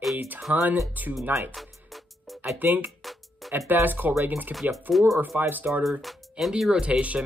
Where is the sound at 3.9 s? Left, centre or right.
Right.